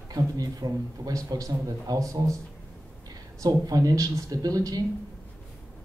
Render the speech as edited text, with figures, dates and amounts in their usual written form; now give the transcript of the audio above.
Company from the West, for example, that outsourced. So financial stability.